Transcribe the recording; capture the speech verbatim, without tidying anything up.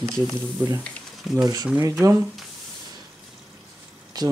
Эти тут были. Дальше мы идем.